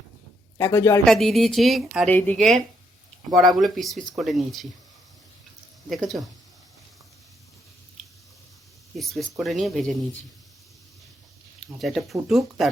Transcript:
দেখো জলটা দিয়ে দিয়েছি, আর এইদিকে বড়াগুলো পিস পিস করে নিয়েছি, দেখেছো? পিস পিস করে নিয়ে ভেজে নিয়েছি। আচ্ছা, এটা ফুটুক। তার।